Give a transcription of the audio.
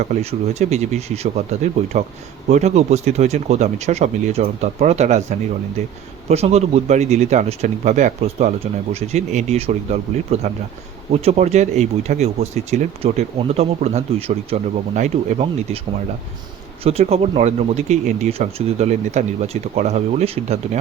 সকালে শুরু হয়েছে বিজেপির শীর্ষকর্তাদের বৈঠক। বৈঠকে উপস্থিত হয়েছেন খোদ অমিত শাহ। সব মিলিয়ে চরম তৎপরতা রাজধানীর অলিন্দে। প্রসঙ্গত, বুধবারই দিল্লিতে আনুষ্ঠানিকভাবে এক প্রস্ত আলোচনায় বসেছেন এনডিএ শরিক দলগুলির প্রধানরা। উচ্চ পর্যায়ের এই বৈঠকে উপস্থিত ছিলেন জোটের অন্যতম প্রধান দুই শরিক চন্দ্রবাবু নাইডু এবং নীতিশ কুমাররা। সূত্রের খবর, নরেন্দ্র মোদীকেই এনডিএ সংসদীয় দলের নেতা নির্বাচিত করা হবে বলে সিদ্ধান্ত নেওয়া।